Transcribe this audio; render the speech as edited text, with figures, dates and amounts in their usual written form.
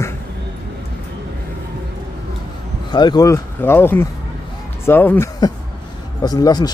Alkohol, Rauchen, Saufen, was lassen.